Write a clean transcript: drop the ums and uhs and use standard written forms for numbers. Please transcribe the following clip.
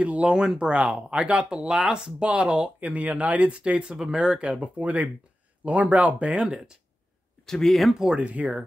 Lowenbrau. I got the last bottle in the United States of America before Lowenbrau banned it to be imported here.